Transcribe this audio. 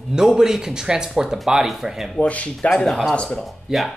Nobody can transport the body for him. Well, she died in the hospital. Yeah.